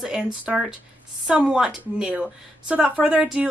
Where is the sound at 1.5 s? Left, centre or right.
Centre.